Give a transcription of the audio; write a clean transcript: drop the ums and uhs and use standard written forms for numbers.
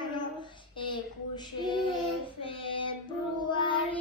E kush e Februari.